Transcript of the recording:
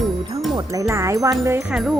อยู่ทั้งหมดหลาย ๆ วันเลยค่ะลูก